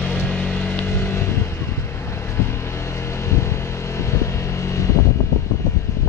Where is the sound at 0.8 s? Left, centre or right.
Left.